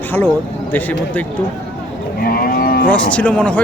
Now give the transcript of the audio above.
ভালো, দেশের মধ্যে একটু ক্রস ছিল মনে হয়।